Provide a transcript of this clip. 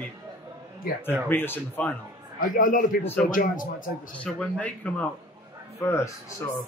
Yeah. They beat us in the final. A lot of people thought Giants might take this. So when they come out first, sort of.